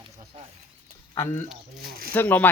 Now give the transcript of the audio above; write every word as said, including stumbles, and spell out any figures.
อัน ซึ่งหน่อไม้